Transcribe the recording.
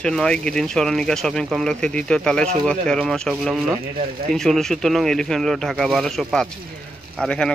9 green স্মরণিকা shopping কমপ্লেক্সের দ্বিতীয় তলায়, সুভাষ 13 মাস সংলগ্ন, 369 নং এলিফ্যান্ট রোড, ঢাকা 1205। আর এখানে।